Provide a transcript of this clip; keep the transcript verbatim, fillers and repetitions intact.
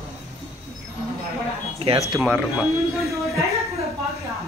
Caste மாறுறமா. கொஞ்சம் dialogue கூட பார்க்கலாம்.